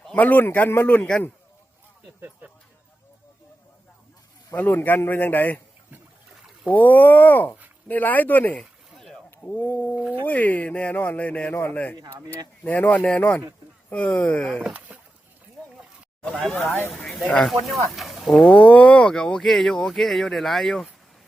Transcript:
มาลุ้นกัน มาลุ้นกัน มาลุ้นกันเป็นจังได โอ้ ได้หลายตัวนี่ โอ้ย แน่นอนเลย แน่นอนเลย แน่นอน แน่นอน เออ อ่ะ โอ้ ก็โอเคอยู่ โอเคอยู่ ได้หลายอยู่